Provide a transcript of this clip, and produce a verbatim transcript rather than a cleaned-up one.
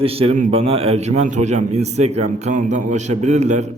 Kardeşlerim bana Ercüment Hocam Instagram kanalından ulaşabilirler.